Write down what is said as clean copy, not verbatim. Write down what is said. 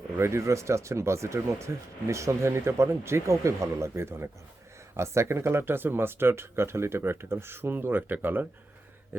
Ready dress চাচ্ছেন বাজেটের মধ্যে, নিঃসন্দেহে নিতে পারেন, যে কাউকে ভালো লাগবে এই ধরনের কালার। আর সেকেন্ড কালারটা আছে মাস্টার্ড কাঠালি টাইপের একটা কালার, সুন্দর একটা কালার।